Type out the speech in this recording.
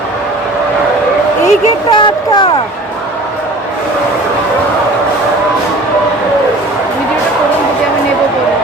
এই গেটটা আটকা। ভিডিওটা করুন দিদি, আমি নেবো পরে।